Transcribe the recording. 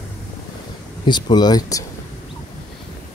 He's polite.